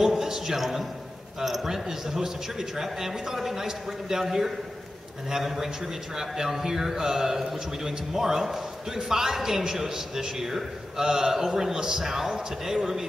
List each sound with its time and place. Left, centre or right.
0.0 s a man's voice: centre